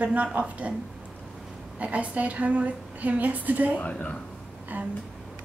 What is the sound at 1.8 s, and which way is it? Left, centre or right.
A woman's voice, right.